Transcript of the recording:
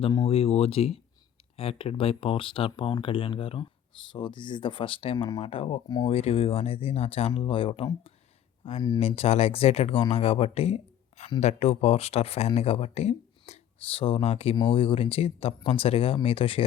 The movie OG, acted by power star Pawan Kalyan గారు. So this is the first time అనమాట ఒక movie review అనేది నా ఛానల్లో ఇవ్వటం. అండ్ నేను చాలా ఎగ్జైటెడ్గా ఉన్నా కాబట్టి, and that too power star ఫ్యాన్ని కాబట్టి, సో నాకు ఈ మూవీ గురించి తప్పనిసరిగా మీతో షేర్.